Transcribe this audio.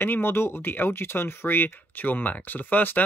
any model of the LG Tone Free to your Mac. So the first step